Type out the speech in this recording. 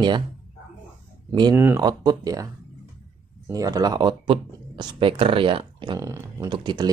Ya, min output ya. Ini adalah output speaker ya, yang untuk di telinga.